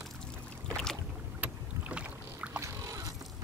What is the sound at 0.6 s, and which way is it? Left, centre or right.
Boat, centre.